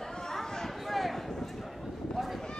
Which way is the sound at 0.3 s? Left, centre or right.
Centre.